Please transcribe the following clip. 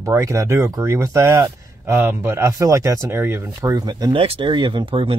Brake, and I do agree with that. But I feel like that's an area of improvement. The next area of improvement